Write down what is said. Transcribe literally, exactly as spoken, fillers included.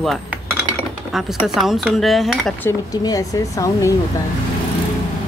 हुआ। आप इसका साउंड सुन रहे हैं, कच्चे मिट्टी में ऐसे साउंड नहीं होता है।